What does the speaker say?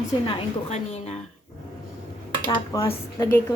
Sinaing ko kanina. Tapos, lagay ko.